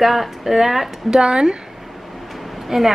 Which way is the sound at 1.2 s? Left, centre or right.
Right.